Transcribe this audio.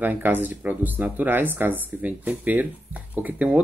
Em casas de produtos naturais, casas que vendem tempero, porque tem um